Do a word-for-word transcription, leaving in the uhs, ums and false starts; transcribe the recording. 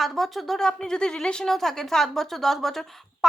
সাত বছর ধরে আপনি যদি রিলেশনেও থাকেন, সাত বছর, দশ বছর।